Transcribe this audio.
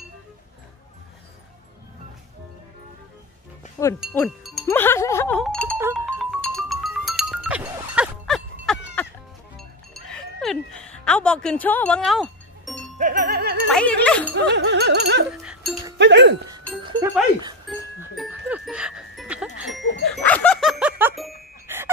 อุ่น อุ่น มาแล้ว อุ่น เอาบอกขึ้นโชว์ว่าเงา ไปอีกแล้ว ไปไหน ไป